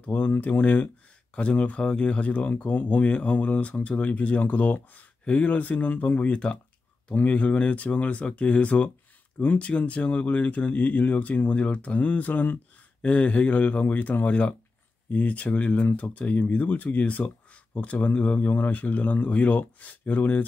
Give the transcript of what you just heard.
돈 때문에 가정을 파괴하지도 않고 몸에 아무런 상처도 입히지 않고도 해결할 수 있는 방법이 있다. 동맥혈관에 지방을 쌓게 해서 끔찍한 재앙을 불러일으키는 이 인류학적인 문제를 단순한 해결할 방법이 있다는 말이다. 이 책을 읽는 독자에게 믿음을 주기 위해서 복잡한 의학 용어나 현란한 어휘로 여러분의